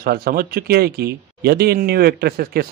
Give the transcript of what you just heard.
समझ चुकी है कि यदि in new actresses के।